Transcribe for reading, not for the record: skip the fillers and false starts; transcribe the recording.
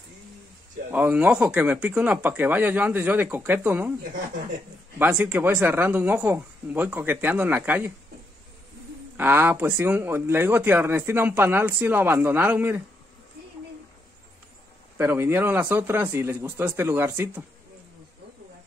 O un ojo que me pique una para que vaya yo antes yo de coqueto, ¿no? Va a decir que voy cerrando un ojo, voy coqueteando en la calle. Ah, pues sí, le digo a tía Ernestina, un panal sí lo abandonaron, mire. Pero vinieron las otras y les gustó este lugarcito.